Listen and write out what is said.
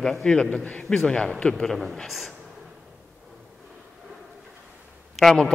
életben bizonyára több örömöm lesz. Elmondtam.